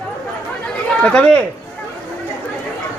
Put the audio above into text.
Tatabi.